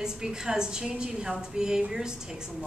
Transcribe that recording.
It's because changing health behaviors takes a long